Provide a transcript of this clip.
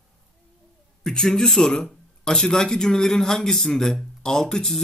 Üçüncü soru. Aşağıdaki cümlelerin hangisinde altı çizili